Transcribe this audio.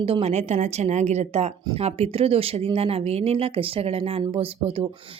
ಒಂದು ಮನೆತನ ಚೆನ್ನಾಗಿರುತ್ತಾ, ಆ ಪಿತೃದೋಷದಿಂದ ನಾವೇನೆಲ್ಲ ಕಷ್ಟಗಳನ್ನು ಅನುಭವಿಸ್ಬೋದು.